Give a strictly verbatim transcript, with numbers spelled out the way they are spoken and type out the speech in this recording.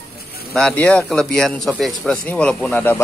Nah, dia kelebihan Shopee Express ini walaupun ada